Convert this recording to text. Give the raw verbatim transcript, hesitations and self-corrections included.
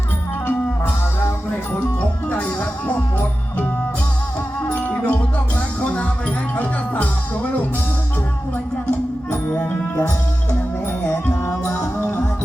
มาแล้วให้คนของใจรักพ่อหมด พี่โดต้องรักเขานะไม่งั้นเขาจะสาบถูกไหมลูก กลัวจัง เตือนกันนะแม่ตาหวาน